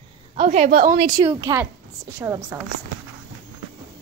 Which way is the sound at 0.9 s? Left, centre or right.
Right.